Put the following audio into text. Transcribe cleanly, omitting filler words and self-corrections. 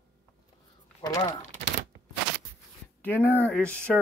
Voila. Dinner is served.